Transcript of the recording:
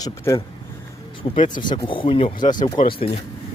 Щоб піти скупитися всяку хуйню. Зараз я в Коростені.